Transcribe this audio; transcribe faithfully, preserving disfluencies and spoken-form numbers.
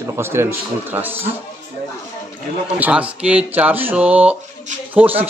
Hostel and School Trust. আজকে চারশো four.